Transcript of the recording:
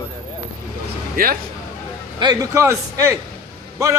Yeah? Hey, because, hey, brother.